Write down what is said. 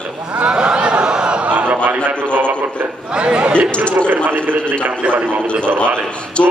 আমরা পারি না একটু তওবা করতে, একটু চোখের পানি ফেলে যদি কাঁদতে পারি মাহবুবের দরবারে।